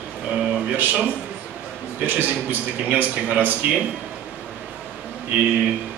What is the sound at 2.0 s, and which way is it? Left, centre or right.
A man's voice, right.